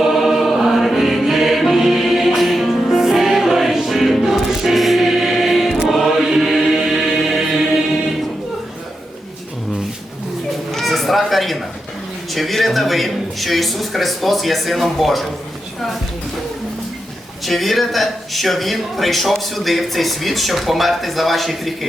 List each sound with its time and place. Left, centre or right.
0.0 s music: centre
10.7 s a sound: centre
12.3 s a man's voice: centre
17.4 s a man's voice: centre